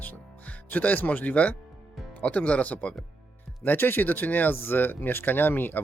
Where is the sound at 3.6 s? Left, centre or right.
Left.